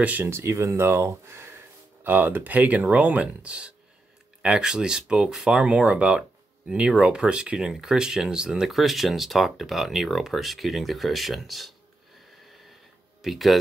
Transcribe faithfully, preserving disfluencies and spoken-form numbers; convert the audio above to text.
Christians, even though uh, the pagan Romans actually spoke far more about Nero persecuting the Christians than the Christians talked about Nero persecuting the Christians. Because